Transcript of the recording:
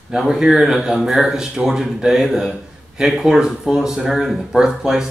Now we're here in Americus, Georgia today, the headquarters of the Fulton Center and the birthplace